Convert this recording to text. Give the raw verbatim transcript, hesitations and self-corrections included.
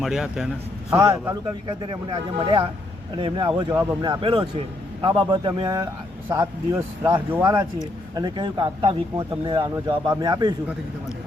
મળ્યા તેને? હા, તાલુકા વિકાસ અધિકારી અમને આજે મળ્યા અને એમણે આવો જવાબ અમને આપેલો છે. આ બાબતે અમે સાત દિવસ રાહ જોવાના છીએ અને કહ્યું કે આવતા વીકમાં તમને આનો જવાબ અમે આપીશું.